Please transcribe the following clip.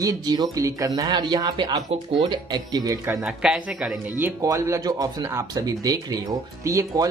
ये 0 क्लिक करना है और यहाँ पे आपको कोड एक्टिवेट करना है। कैसे करेंगे, ये कॉल वाला जो ऑप्शन आप सभी देख रहे हो तो ये कॉल